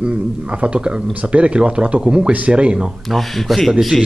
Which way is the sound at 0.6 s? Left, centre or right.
Right.